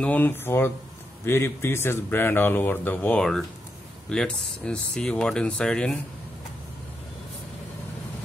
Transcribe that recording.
Known for very precious brand all over the world. Let's see what inside in.